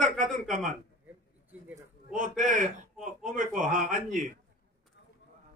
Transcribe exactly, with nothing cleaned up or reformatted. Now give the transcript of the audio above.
Kadun kaman. O te ome ko ha anyi.